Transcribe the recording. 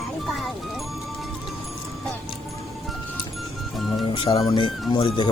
সারামণি মরিচ দেখে।